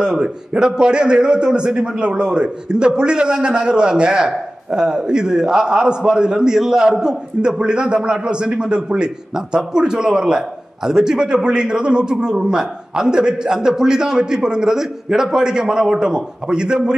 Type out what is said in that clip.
உள்ளவர். எடப்பாடி அந்த 71 சென்டிமெண்ட்ல உள்ளவர். இந்த புள்ளியில தாங்க நகருவாங்க. இது RS பாரதியில இருந்து எல்லாருக்கும் இந்த புள்ளி தான் தமிழ்நாட்டில் சென்டிமெண்டல் புள்ளி. நான் தப்புன்னு சொல்ல வரல, அது வெற்றி பெற்ற புள்ளிங்கிறது 100க்கு 100 உண்மை. அந்த புள்ளி தான் வெற்றி பெறுங்கிறது எடப்பாடிக்கு மன ஓட்டமும். அப்ப இதை